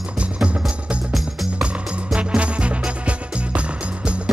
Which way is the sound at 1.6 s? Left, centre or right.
Right.